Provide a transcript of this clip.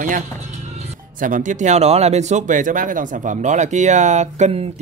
Nha. Sản phẩm tiếp theo đó là bên shop về cho bác cái dòng sản phẩm đó là cái cân.